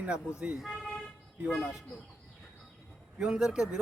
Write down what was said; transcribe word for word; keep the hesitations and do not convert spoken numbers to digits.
না বুঝি পিয়ন আসলো। পিয়নদেরকে।